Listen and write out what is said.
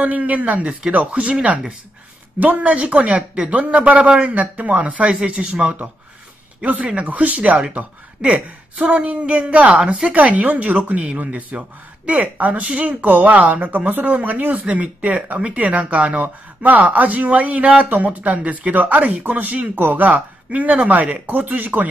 人間なんですけど、不死身なんです。どんな事故にあって、どんなバラバラになっても、再生してしまうと。要するになんか不死であると。で、その人間が、世界に46人いるんですよ。で、主人公は、なんかまあ、それをニュースで見て、なんかまあ、アジンはいいなと思ってたんですけど、ある日この主人公が、みんなの前で交通事故に